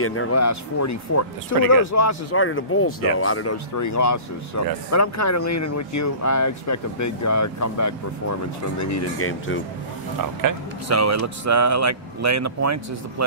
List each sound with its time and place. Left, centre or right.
0.0 s speech: left
3.7 s speech: left
10.4 s speech: right